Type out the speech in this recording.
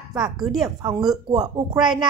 và cứ điểm phòng ngự của Ukraine.